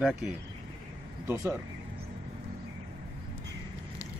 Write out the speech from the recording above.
के दोसर।